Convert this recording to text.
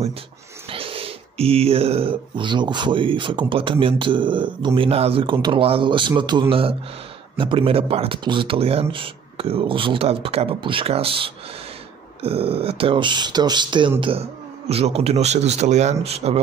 Muito. E o jogo foi completamente dominado e controlado, acima de tudo na primeira parte, pelos italianos, que o resultado pecava por escasso. Até aos 70 o jogo continuou a ser dos italianos. A